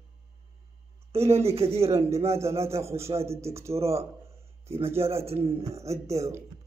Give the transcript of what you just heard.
قيل لي كثيرا: لماذا لا تأخذ شهادة الدكتوراه في مجالات عدة؟